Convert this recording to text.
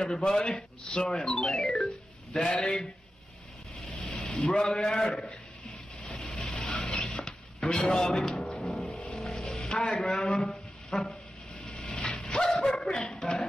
Everybody. I'm sorry I'm late. Daddy, Brother Eric. Where's Robbie? Hi, Grandma. What's for breakfast?